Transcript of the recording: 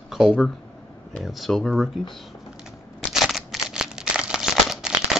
Culver and Silva rookies.